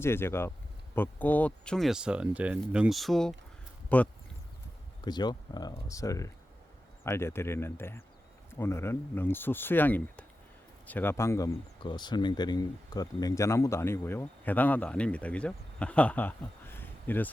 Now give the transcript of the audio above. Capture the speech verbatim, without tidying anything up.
이제 제가 벚꽃 중에서 이제 능수벚, 그죠? 어, 을 알려드리는데 오늘은 능수수양입니다. 제가 방금 그 설명드린 그 맹자나무도 아니고요, 해당화도 아닙니다. 그죠? 이래서.